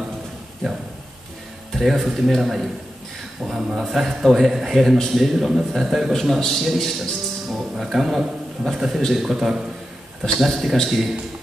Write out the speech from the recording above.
Já, tregafullt í meira lagi. Og hann að þetta og her hennar smiður og annað, þetta er eitthvað svona séríslenskt og það er gaman að velta fyrir sig hvort að þetta snerti kannski.